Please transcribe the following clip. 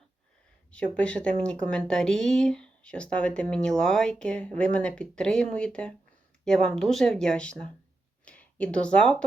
що пишете мені коментарі, що ставите мені лайки, ви мене підтримуєте. Я вам дуже вдячна. І до завтра.